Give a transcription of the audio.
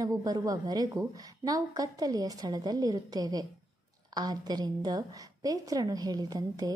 ಬರುವವರೆಗೂ ನಾವು ಕತ್ತಲೆಯ ಸ್ಥಳದಲ್ಲಿರುತ್ತೇವೆ. ಆದ್ದರಿಂದ ಪೇತ್ರನು ಹೇಳಿದಂತೆ.